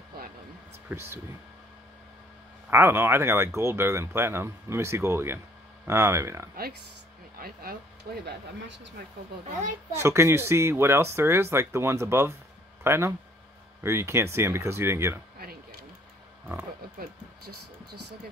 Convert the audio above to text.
Platinum. That's pretty sweet. I don't know. I think I like gold better than platinum. Let me see gold again. Oh, maybe not. I look at that. That matches my cobalt. I like that. So can you see what else there is? Like the ones above platinum? Or you can't see them because you didn't get them? I didn't get them. Oh. But just look at.